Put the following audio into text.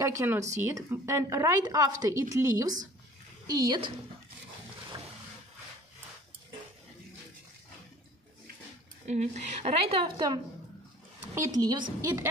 I cannot see it. And right after it leaves, it